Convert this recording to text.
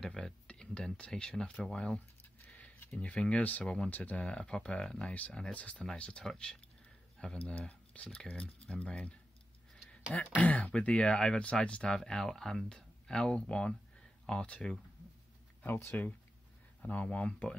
Of a indentation after a while in your fingers, so I wanted a proper nice, and it's just a nicer touch having the silicone membrane. With the I've decided to have L and L1, R2, L2 and R1 button.